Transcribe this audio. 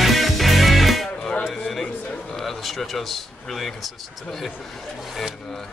Early in the inning, out of the stretch, I was really inconsistent today, and